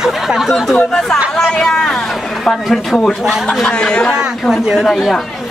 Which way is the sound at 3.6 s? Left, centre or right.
Centre.